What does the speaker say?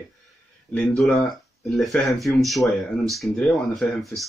لأن دول اللي فاهم فيهم شوية. أنا من اسكندرية وأنا فاهم في.